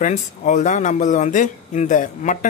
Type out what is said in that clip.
Friends, அவ்வளோதான். நம்மளது வந்து இந்த மட்டன்.